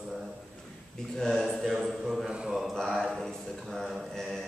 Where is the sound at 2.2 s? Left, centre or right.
Centre.